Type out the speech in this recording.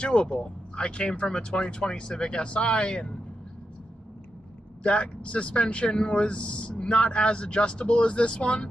Doable. I came from a 2020 Civic Si, and that suspension was not as adjustable as this one.